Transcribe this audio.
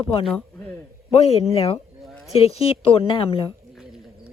พ่อเนาะ บ่เห็นแล้ว สิได้ขี่โตนน้ำแล้ว